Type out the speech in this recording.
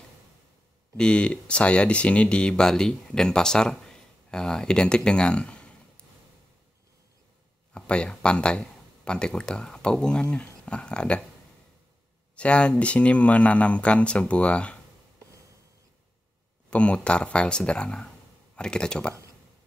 Saya di sini di Bali, Denpasar, identik dengan apa ya, pantai, Pantai Kuta. Apa hubungannya? Ah, nggak ada. Saya di sini menanamkan sebuah pemutar file sederhana. Mari kita coba.